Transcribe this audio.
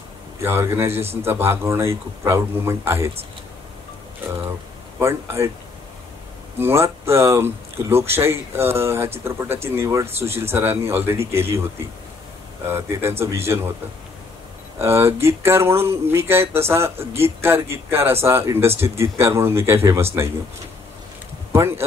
या ऑर्गनायझेशनचा भाग होणं ही खूप प्राऊड मुमेंट आहेच. पण मुळात लोकशाही ह्या चित्रपटाची निवड सुशील सरांनी ऑलरेडी केली होती. ते त्यांचं विजन होतं. गीतकार म्हणून मी काय तसा गीतकार असा इंडस्ट्रीत गीतकार म्हणून मी काय फेमस नाही आहे, पण.